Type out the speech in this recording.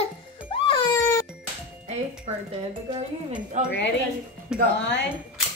Eighth birthday. The girl, you even. Oh, ready? Go. 1.